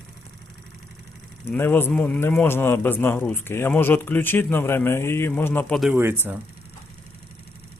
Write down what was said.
Не можна без нагрузки. Я можу відключити на время, і можна подивитися.